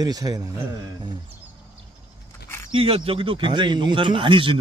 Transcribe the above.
차이가 나네. 네. 이 여기도 굉장히 아니, 농사를 많이 짓는.